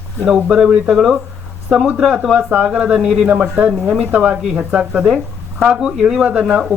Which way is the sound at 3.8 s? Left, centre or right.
Centre.